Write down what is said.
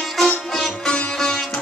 (no speech)